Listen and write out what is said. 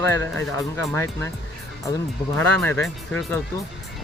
आहे, अजून काय माहीत नाही, अजून भाडा नाही आहे, सगळं करतो.